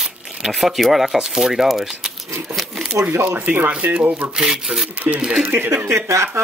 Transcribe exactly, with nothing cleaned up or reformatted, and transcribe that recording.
Well, fuck you are. That costs forty dollars. Forty dollars. I think I might have overpaid for this pin there, kiddo.